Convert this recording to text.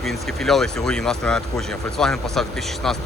Вінницькі філіали. Сьогодні у нас нове надходження. Volkswagen Passat 2016.